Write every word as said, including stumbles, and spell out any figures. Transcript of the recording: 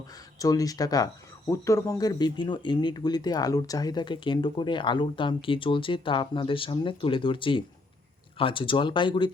চল্লিশ টাকা। উত্তরবঙ্গের বিভিন্ন ইউনিটগুলিতে আলুর চাহিদাকে কেন্দ্র করে আলুর দাম কী চলছে তা আপনাদের সামনে তুলে ধরছি। আজ জলপাইগুড়িতে।